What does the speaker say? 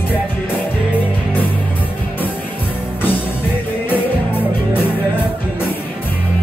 Scratching our days. Maybe I'll get lucky.